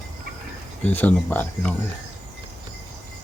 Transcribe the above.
เป็นซั่นละบาดพี่น้องเอ้ย